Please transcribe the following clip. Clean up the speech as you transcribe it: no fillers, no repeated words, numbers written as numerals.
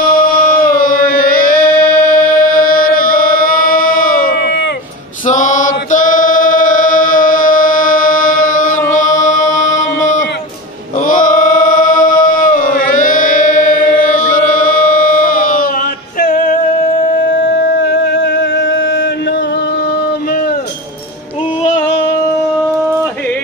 Waheguru. Satnam Waheguru. Satnam.